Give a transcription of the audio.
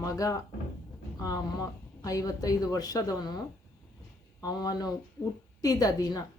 ಮಗ 55 ವರ್ಷದವನು, ಅವನು ಹುಟ್ಟಿದ ದಿನ.